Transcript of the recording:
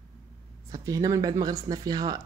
صافي هنا من بعد ما غرسنا فيها.